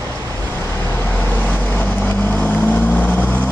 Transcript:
(no speech)